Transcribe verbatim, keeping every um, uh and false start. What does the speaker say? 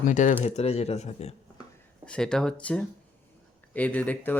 মিটারের ভেতরে যেটা থাকে সেটা হচ্ছে এই যে দেখতে।